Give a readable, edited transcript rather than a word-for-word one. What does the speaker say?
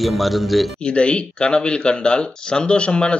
மருந்து. இதை கனவில் கண்டால் சந்தோஷமான.